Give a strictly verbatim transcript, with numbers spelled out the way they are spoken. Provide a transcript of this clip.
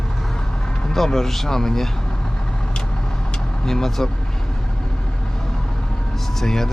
No dobra, ruszamy, nie? Nie ma co. Z C jeden.